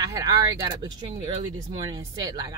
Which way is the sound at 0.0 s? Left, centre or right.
Centre.